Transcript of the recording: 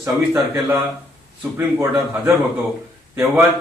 26 तारखेला सुप्रीम कोर्टात हजर होतो, तेव्हा.